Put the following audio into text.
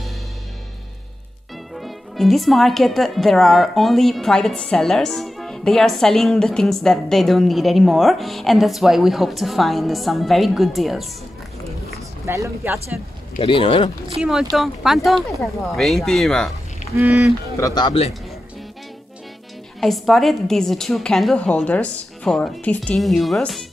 In this market, there are only private sellers. They are selling the things that they don't need anymore, and that's why we hope to find some very good deals. Bello, mi piace. Carino, vero? Sì, molto. Quanto? 20, ma trattabile. I spotted these two candle holders for €15.